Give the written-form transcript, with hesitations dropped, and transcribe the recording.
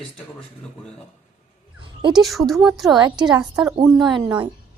চেষ্টা করবো সেগুলো করে দেওয়া। এটি শুধুমাত্র একটি রাস্তার উন্নয়ন নয়।